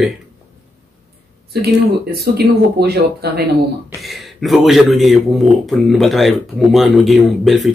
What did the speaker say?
Sou ki nouvo pwojè w ap travay nan moman? Nouvo pwojè nou genyen pou nou pral travay pou moman, nou gen yon bèl feyton.